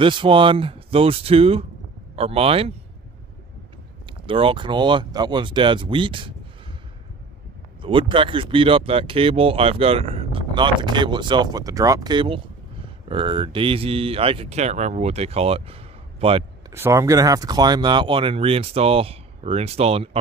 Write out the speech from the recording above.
This one, those two are mine. They're all canola. That one's Dad's wheat. The woodpeckers beat up that cable. I've got not the cable itself, but the drop cable or daisy. I can't remember what they call it. But so I'm going to have to climb that one and reinstall or install a